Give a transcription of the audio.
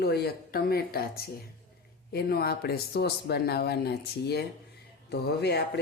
એક ટમેટા છે, એનો આપણે સોસ બનાવવાના છીએ. તો હવે આપણે